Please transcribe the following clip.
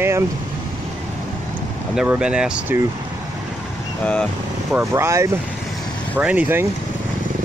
I've never been asked to for a bribe for anything.